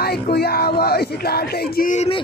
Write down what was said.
Ay, Kuya Awa, oy, si Tatay Jimmy.